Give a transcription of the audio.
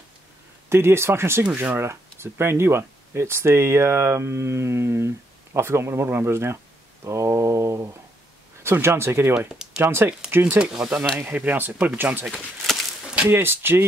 DDS function signal generator. It's a brand new one. It's the, I've forgotten what the model number is now. Oh, it's from Juntek anyway. Juntek, Juntech, I don't know how you pronounce it. Probably Juntek. PSG.